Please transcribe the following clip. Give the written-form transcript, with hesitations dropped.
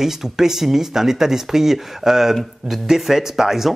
Triste ou pessimiste, un état d'esprit de défaite par exemple.